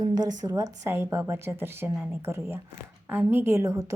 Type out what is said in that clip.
सुंदर सुरुवात साईबाबाच्या दर्शनाने करूया. आम्ही गेलो होतो.